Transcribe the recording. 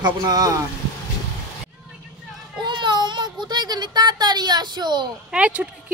খাবো না। ও মা, ও মা, কোথায় গেলি? তাড়াতাড়ি আসো। এই ছুটকি।